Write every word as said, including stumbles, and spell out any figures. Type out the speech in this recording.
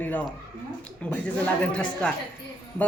लावा, भजीचं लागेल ठसका.